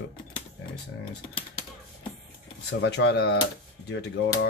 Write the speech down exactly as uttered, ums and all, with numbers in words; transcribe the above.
Settings. So if I try to do it to Goldar.